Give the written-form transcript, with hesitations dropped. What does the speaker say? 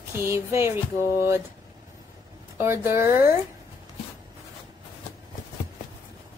Okay, very good. Order.